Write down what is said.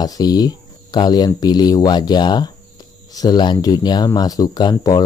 Kalian pilih wajah. Selanjutnya masukkan pola.